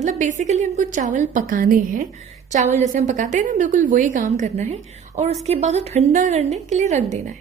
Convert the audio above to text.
मतलब बेसिकली हमको चावल पकाने हैं, चावल जैसे हम पकाते हैं ना, बिल्कुल वही काम करना है और उसके बाद वो ठंडा करने के लिए रख देना है।